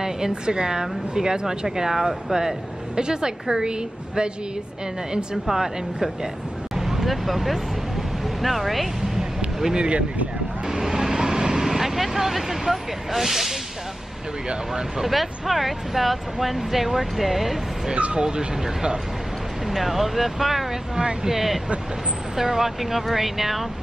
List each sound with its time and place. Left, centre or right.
0.3 s a woman's voice: right
1.9 s speech: centre
3.0 s a woman's voice: right
6.8 s a sound: centre
7.2 s speech: centre
9.8 s speech: right
10.7 s vehicle: centre
14.7 s speech: centre
17.9 s speech: right
18.2 s a woman's voice: right
19.7 s speech: centre
20.9 s a woman's voice: right
21.3 s speech: centre